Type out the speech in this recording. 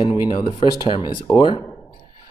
And we know the first term is or.